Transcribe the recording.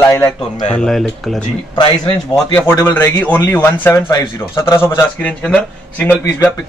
Lilac tone में आएगा lilac colour जी। Price range बहुत ही अफोर्डेबल रहेगी, ओनली 1750, 1750 की रेंज के अंदर सिंगल पीस भी आप पिक।